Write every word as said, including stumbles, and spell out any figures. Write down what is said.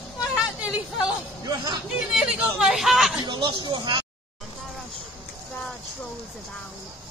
My hat nearly fell off. Your hat? He nearly got my hat. You lost your hat. Raj, Raj rolls about.